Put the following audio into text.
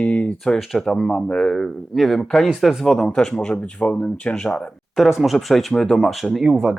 Co jeszcze tam mamy? Nie wiem, kanister z wodą też może być wolnym ciężarem. Teraz może przejdźmy do maszyn i uwaga.